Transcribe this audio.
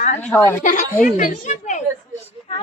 হ্যাঁ, এই।